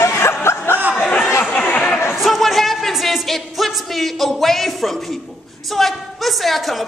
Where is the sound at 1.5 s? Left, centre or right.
Left.